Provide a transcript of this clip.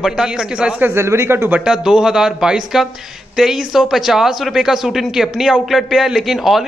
दुपट्टा इसके साथ इसका जलवरी का दुपट्टा 2022 का 2350 रुपए का सूट इनकी अपनी आउटलेट पे है, लेकिन ऑल।